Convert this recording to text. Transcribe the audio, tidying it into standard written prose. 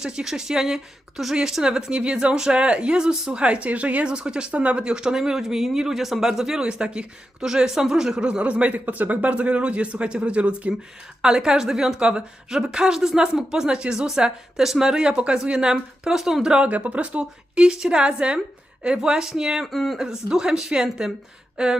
Ci chrześcijanie, którzy jeszcze nawet nie wiedzą, że Jezus, słuchajcie, że Jezus, chociaż są nawet i ochrzczonymi ludźmi, inni ludzie są, bardzo wielu jest takich, którzy są w różnych rozmaitych potrzebach, bardzo wielu ludzi jest, słuchajcie, w rodzie ludzkim, ale każdy wyjątkowy, żeby każdy z nas mógł poznać Jezusa, też Maryja pokazuje nam prostą drogę, po prostu iść razem właśnie z Duchem Świętym.